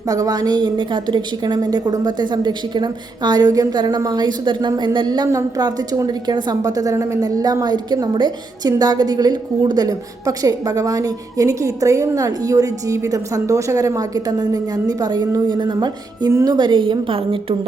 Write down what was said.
ഭഗവാനെ എന്നെ കാത്തുരക്ഷിക്കണം, എന്റെ കുടുംബത്തെ സംരക്ഷിക്കണം, ആരോഗ്യം തരണം, ആയുസ് തരണം എന്നെല്ലാം നമ്മൾ പ്രാർത്ഥിച്ചു കൊണ്ടിരിക്കുകയാണ്. സമ്പത്ത് തരണം എന്നെല്ലാമായിരിക്കും നമ്മുടെ ചിന്താഗതികളിൽ കൂടുതലും. പക്ഷേ ഭഗവാനെ എനിക്ക് ഇത്രയും നാൾ ഈ ഒരു ജീവിതം സന്തോഷകരമാക്കി തന്നതിന് നന്ദി പറയുന്നു എന്ന് നമ്മൾ ഇന്നുവരെയും പറഞ്ഞിട്ടുണ്ട്.